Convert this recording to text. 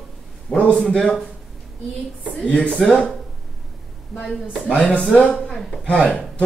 뭐라고 쓰면 돼요? 2x 2x 마이너스 마이너스 8. 8.